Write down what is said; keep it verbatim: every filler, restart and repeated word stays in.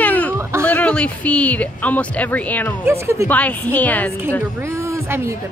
Can literally feed almost every animal Yes, you could feed by zebras, hand. Kangaroos, I mean the